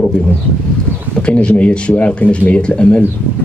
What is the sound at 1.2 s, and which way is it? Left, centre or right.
Speech, centre.